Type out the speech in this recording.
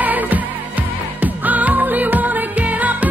I only wanna get up.